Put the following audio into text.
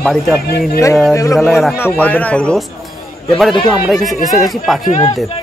বাড়িতে আপনি নিরালায় রাখতেও পারবেন খরগোশ। এবারে দেখুন আমরা এসে গেছি পাখির মধ্যে।